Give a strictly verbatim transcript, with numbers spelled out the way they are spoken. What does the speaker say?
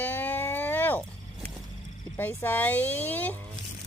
แล้วสิไปใส่